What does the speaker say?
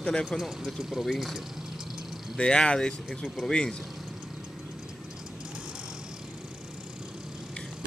Teléfono de su provincia, de ADES en su provincia.